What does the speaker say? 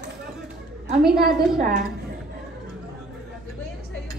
Aminado siya.